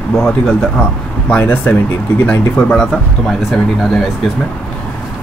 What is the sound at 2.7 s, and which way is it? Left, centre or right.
Speech, centre.